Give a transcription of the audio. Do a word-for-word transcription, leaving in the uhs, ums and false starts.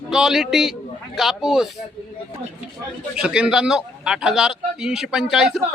Quality कापूस. शेतकरी मित्रांनो, आठ हजार तीनशे पंचेचाळीस रुपये.